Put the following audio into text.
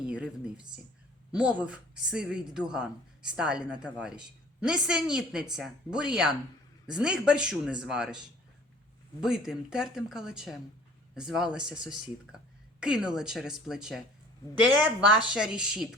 Ревнивці. Мовив сивий дуган, Сталіна товариш. Нисенітниця, бур'ян, з них борщу не звариш. Битим тертим калачем звалася сусідка, кинула через плече. Де ваша решітка?